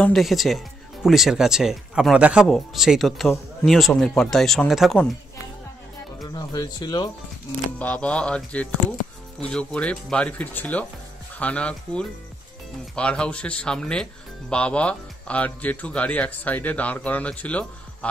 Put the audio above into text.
রেখেছে পুলিশের কাছে। আপনারা দেখাবো সেই তথ্য নিউজ অগ্নির পর্দায়, সঙ্গে থাকুন। ঘটনা হয়েছিল, বাবা আর জেঠু পুজো করে বাড়ি ফিরছিল। খানাকুল পার হাউসের সামনে বাবা আর জেঠু গাড়ি এক সাইডে দাঁড় করানো ছিল।